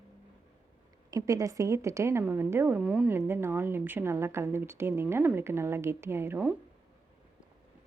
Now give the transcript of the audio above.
இப்போ இதை சேர்த்துட்டு நம்ம வந்து ஒரு 3லேருந்து 4 நிமிஷம் நல்லா கலந்து விட்டுட்டே இருந்திங்கன்னா நம்மளுக்கு நல்லா கெட்டியாயிரும்.